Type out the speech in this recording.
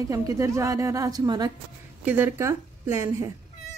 कि हम किधर जा रहे हैं और आज हमारा किधर का प्लान है।